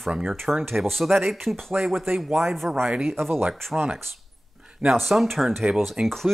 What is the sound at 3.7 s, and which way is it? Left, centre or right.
Speech, right.